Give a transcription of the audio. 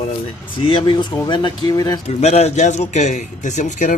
Órale. Sí, amigos, como ven aquí, miren, primer hallazgo que decíamos que era.